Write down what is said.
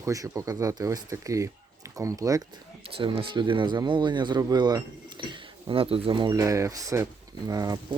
Хочу показати ось такий комплект. Це у нас людина замовлення зробила. Вона тут замовляє все на.